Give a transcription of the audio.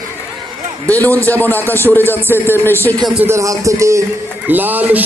Balloon যেমন আকাশে উড়ে যাচ্ছে, তেমনি শিক্ষার্থীদের হাত থেকে লাল।